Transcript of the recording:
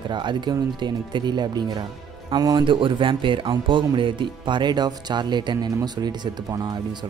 அதுக்கே வந்துட்டு எனக்கு தெரியல அப்படிங்கிறா. அவன் வந்து ஒரு வேம்பயர், அவன் போக முடியாது, பரேட் ஆஃப் சார்லேட்டன் என்னமோ சொல்லிட்டு செத்து போனான் அப்படின்னு சொல்கிறான்.